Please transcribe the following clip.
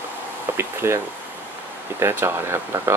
เราปิดเครื่อง ปิดหน้าจอนะครับ แล้วก็